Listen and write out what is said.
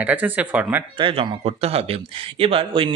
আছে, সে ফরম্যাটটা জমা করতে হবে। এবার ওই